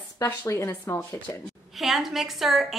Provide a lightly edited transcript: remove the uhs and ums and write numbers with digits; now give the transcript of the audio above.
Especially in a small kitchen. Hand mixer.